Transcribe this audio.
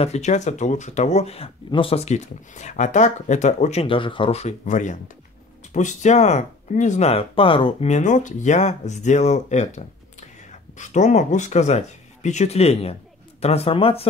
Отличаться, то лучше того, но со скидкой. А так, это очень даже хороший вариант. Спустя, не знаю, пару минут я сделал это. Что могу сказать? Впечатление. Трансформация.